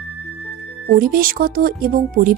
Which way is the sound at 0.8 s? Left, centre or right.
Right.